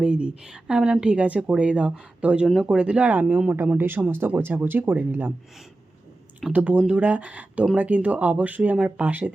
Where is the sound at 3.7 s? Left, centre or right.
Right.